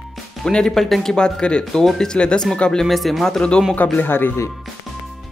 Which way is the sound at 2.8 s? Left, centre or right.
Centre.